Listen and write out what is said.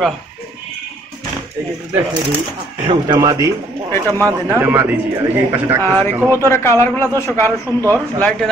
ওটা মাদি, এটা মাদি না? এটা মাদি জি। আর এই পাশে আর এই কবুতরের কালার গুলো দর্শক আরো সুন্দর, লাইটের।